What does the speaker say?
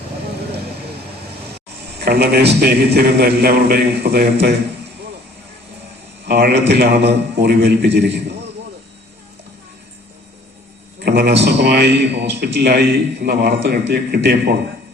കണ്ണനെ സ്നേഹിച്ചിരുന്ന എല്ലാവരുടെയും ഹൃദയത്തെ ആഴത്തിലാണ് മുറിവേൽപ്പിച്ചിരിക്കുന്നത്. കണ്ണൻ അസുഖമായി ഹോസ്പിറ്റലിലായി എന്ന വാർത്ത കിട്ടിയപ്പോൾ.